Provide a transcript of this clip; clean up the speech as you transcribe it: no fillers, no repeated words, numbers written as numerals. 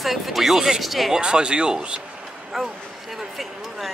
So for Disney next year. Well, what size are yours? Oh, they won't fit you, will they?